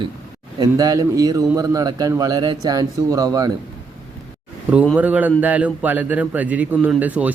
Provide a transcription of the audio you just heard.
എന്തായാലും ഈ റൂമർ നടക്കാൻ വളരെ ചാൻസ് കുറവാണ്. റൂമറുകൾ എന്തായാലും പലതരം പ്രചരിക്കുന്നുണ്ട്.